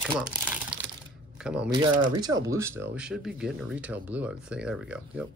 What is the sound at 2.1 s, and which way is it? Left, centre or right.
Speech, centre.